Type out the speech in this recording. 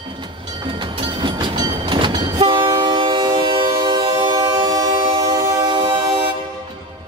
(no speech)